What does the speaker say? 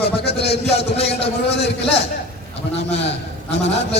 பக்கத்துல இந்தியா துணை கண்டம் முழுவதும் இருக்குல்ல. அப்ப நம்ம நாட்டுல.